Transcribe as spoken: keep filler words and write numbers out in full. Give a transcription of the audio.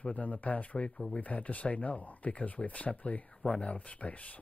Within the past week where we've had to say no because we've simply run out of space.